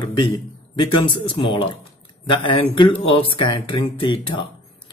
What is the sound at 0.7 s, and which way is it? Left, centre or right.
Speech, centre.